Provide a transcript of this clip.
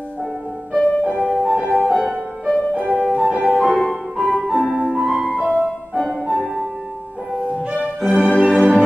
(no speech)